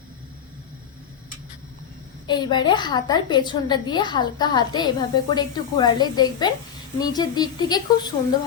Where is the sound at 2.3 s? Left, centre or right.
Centre.